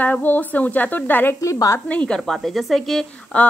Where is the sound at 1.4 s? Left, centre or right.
Left.